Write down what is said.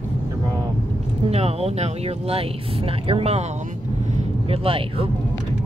Your mom. No, no, your life, not your mom. Your life. Your mom.